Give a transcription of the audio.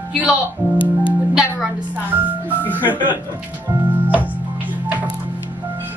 You lot would never understand.